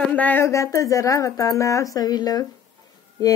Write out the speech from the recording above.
पसंद आया होगा तो जरा बताना आप सभी लोग। ये।